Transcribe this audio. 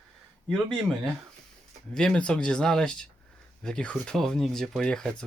I robimy, nie? Wiemy, co gdzie znaleźć, w jakiej hurtowni, gdzie pojechać, co.